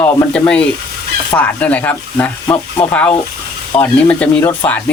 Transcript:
มันจะไม่ฝาดนั่นแหละครับนะมะพร้าวอ่อนนี้มันจะมีรสฝาด